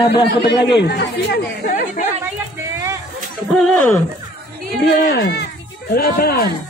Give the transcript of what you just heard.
15 detik lagi. 10, 9, 8.